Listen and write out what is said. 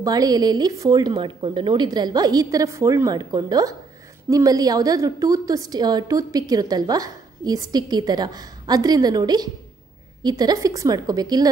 ಬಾಳೆ ಎಲೆಯಲ್ಲಿ ಫೋಲ್ಡ್ ಮಾಡಿಕೊಂಡು, ನೋಡಿದ್ರಲ್ವ, ಈ ಥರ ಫೋಲ್ಡ್ ಮಾಡಿಕೊಂಡು ನಿಮ್ಮಲ್ಲಿ ಯಾವುದಾದ್ರೂ ಟೂತ್ ಪಿಕ್ ಇರುತ್ತಲ್ವ, ಈ ಸ್ಟಿಕ್ ಈ ಥರ, ಅದರಿಂದ ನೋಡಿ ಈ ಥರ ಫಿಕ್ಸ್ ಮಾಡ್ಕೋಬೇಕು. ಇಲ್ಲಿ.